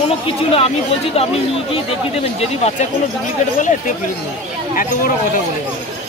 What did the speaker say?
কোনো কিছু না, আমি বলছি তো আপনি নিয়ে গিয়ে দেখিয়ে দেবেন, যদি বাচ্চা কোনো ডুপ্লিকেট বলে সে ফেরত নেবে। এত বড় কথা বলে দিলাম।